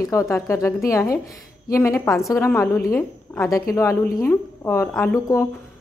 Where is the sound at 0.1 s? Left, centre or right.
Centre.